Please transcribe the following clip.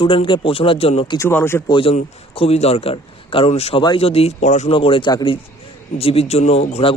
স্টুডেন্টকে পৌঁছানোর জন্য কিছু মানুষের প্রয়োজন খুবই দরকার, কারণ সবাই যদি পড়াশুনো করে চাকরিজীবীর জন্য ঘোরা।